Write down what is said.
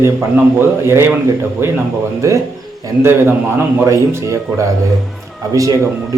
பண்ணும்போது இறைவன்கிட்ட போய் நம்ம வந்து எந்த விதமான முறையும் செய்யக்கூடாது. அபிஷேகம்.